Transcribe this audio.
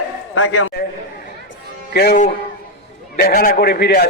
তাকে কেউ দেখা না করে ফিরে আসে।